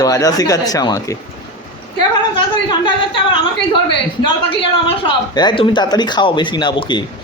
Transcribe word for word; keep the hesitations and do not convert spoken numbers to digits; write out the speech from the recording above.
ভাজা শেখাচ্ছে আমাকে। কে ভালো, তাড়াতাড়ি ঠান্ডা হয়ে যাচ্ছে, আবার আমাকেই ধরবে, জল পাকিয়ে গেল আমার সব। এই তুমি তাড়াতাড়ি খাও, বেশি না বকে।